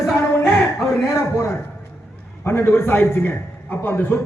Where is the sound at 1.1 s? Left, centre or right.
Left.